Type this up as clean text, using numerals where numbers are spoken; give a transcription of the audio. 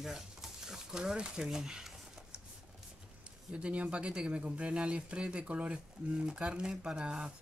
Mirad los colores que vienen. Yo tenía un paquete que me compré en AliExpress de colores carne para